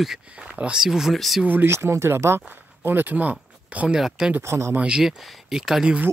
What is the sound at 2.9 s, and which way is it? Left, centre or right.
Speech, right.